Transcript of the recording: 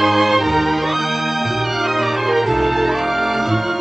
(no speech)